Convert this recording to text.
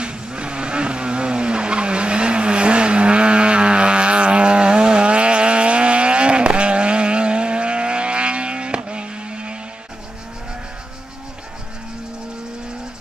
(no speech)